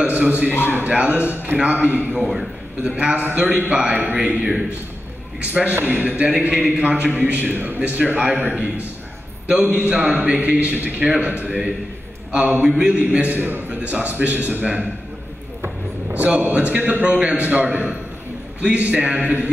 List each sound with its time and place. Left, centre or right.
0.0 s a man's voice: right
0.5 s a man's voice: left
0.7 s a man's voice: right
7.5 s a man's voice: right
8.4 s a man's voice: right
10.0 s a man's voice: right
12.6 s speech: centre
12.9 s a man's voice: right
13.7 s a man's voice: right
16.1 s a man's voice: right